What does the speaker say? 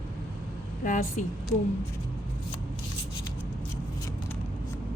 ราศีกุมภ์